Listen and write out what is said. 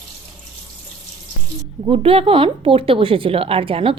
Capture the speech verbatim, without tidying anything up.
গুড্ডু এখন পড়তে বসেছিল, আর জানো।